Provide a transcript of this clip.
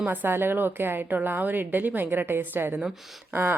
മസാലകളും ഒക്കെ ആയിട്ടുള്ള ആ ഒരു ഇഡ്ഡലി ഭയങ്കര ടേസ്റ്റായിരുന്നു.